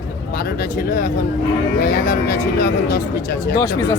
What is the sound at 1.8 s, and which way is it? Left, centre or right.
Speech, left.